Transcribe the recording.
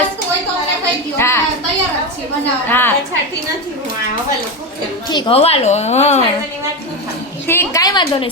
હોય તો અમને કહી દ્યો. હા. અમે તૈયાર જ છીએ બનાવવા. હા. પછાડતી નથી હું, આ હવાલો ખોખેલું. ઠીક, હવાલો, હા. પછાડવાની વાત નથી. ઠીક, કાંઈ વાંધો નહીં.